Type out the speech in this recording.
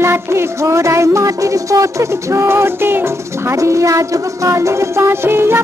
লাঠি ঘোড়ায় মাটির পথিক ছোটে, ভারী আজব কলের বাঁশি।